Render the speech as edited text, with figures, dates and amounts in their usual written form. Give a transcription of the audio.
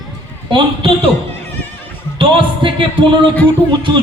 অন্তত 10 থেকে 15 ফুট উঁচু।